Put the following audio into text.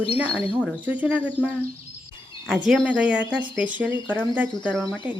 રીના અને હું રહું છું જુનાગઢમાં. આજે અમે ગયા હતા સ્પેશિયલી કરમદા જ ઉતારવા માટે.